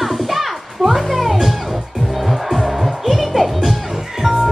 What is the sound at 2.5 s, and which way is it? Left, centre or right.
Music, centre.